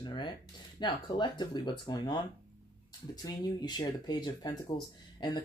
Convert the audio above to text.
All right. Now, collectively, what's going on between you? You share the Page of Pentacles and the